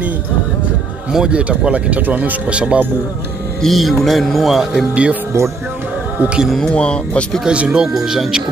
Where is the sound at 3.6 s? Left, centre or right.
Centre.